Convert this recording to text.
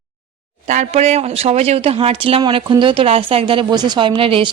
তারপরে সবাই যেহেতু হাঁটছিলাম অনেকক্ষণ ধরে, তো রাস্তা একধারে বসে সবাই মিলে রেস্ট।